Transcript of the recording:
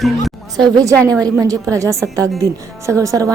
26 जानेवारी म्हणजे प्रजासत्ताक दिन. सगळं सर्व.